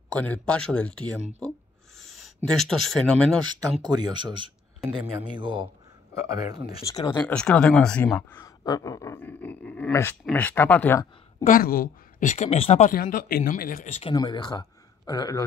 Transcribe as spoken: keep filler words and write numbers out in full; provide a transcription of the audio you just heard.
Con el paso del tiempo, de estos fenómenos tan curiosos. De mi amigo... A ver, ¿dónde es? Es que lo tengo, es que lo tengo encima. Me, me está pateando. Garbo, es que me está pateando y no me deja, es que no me deja. Lo